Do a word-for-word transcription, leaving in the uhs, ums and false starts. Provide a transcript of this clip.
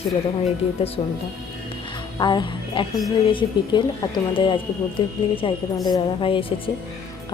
ছিল, তখন রেডিওতে শুনতাম। আর এখন হয়ে গেছে বিকেল। আর তোমাদের আজকে বলতে ভুলে গেছি, আজকে তোমাদের দাদাভাই এসেছে।